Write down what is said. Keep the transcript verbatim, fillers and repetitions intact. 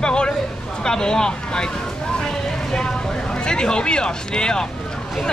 百块咧，一百无吼，来，这伫后尾哦，一个哦。